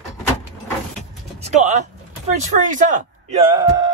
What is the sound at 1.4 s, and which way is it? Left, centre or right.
Speech, centre.